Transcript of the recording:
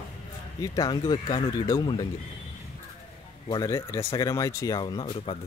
ഈ ടാങ്ക് വെക്കാൻ ഒരു ഇടവുമുണ്ടെങ്കിൽ വളരെ രസകരമായി ചെയ്യാവുന്ന ഒരു പദ്ധതി.